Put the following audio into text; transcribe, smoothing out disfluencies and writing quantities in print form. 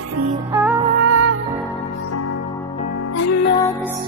Feet. Another.